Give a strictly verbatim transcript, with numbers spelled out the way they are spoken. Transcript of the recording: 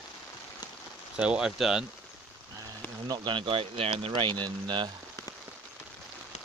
So what I've done, I'm not gonna go out there in the rain and uh,